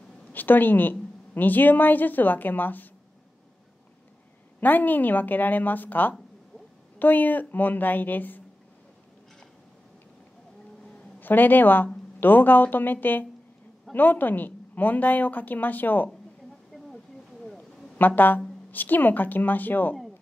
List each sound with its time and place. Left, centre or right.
0.3 s a woman's voice: left
4.6 s a woman's voice: left
11.1 s a woman's voice: left
16.7 s a sound: centre
17.9 s a woman's voice: left